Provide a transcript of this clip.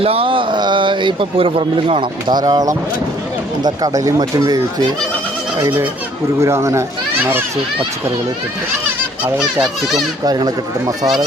എല്ലാ ഇപ്പോൾ പൂരപ്പറമ്പിലും കാണാം ധാരാളം എന്താ കടലും മറ്റും വേവിച്ച് അതിൽ കുരുകുരാങ്ങനെ നിറച്ച് പച്ചക്കറികൾ ഇട്ടിട്ട് അതേപോലെ ക്യാപ്സിക്കം കാര്യങ്ങളൊക്കെ ഇട്ടിട്ട് മസാല.